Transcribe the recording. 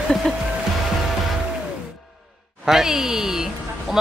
嗨，我们。